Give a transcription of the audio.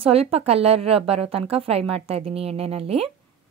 ಸ್ವಲ್ಪ ಕಲರ್ ಬರೋ ತನಕ ಫ್ರೈ ಮಾಡ್ತಾ ಇದ್ದೀನಿ ಎಣ್ಣೆಯಲ್ಲಿ.